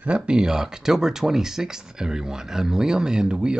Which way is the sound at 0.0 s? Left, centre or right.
Centre.